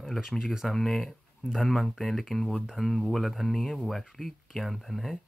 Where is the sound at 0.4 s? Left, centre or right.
Centre.